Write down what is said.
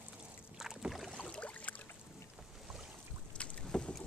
(no speech)